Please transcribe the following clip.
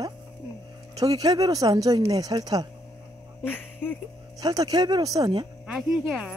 응. 저기 켈베로스 앉아있네, 살타. 살타 켈베로스 아니야? 아니야.